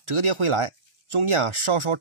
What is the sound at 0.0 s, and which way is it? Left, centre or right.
Speech, right.